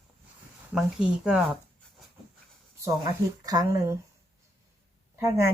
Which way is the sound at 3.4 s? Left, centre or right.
Centre.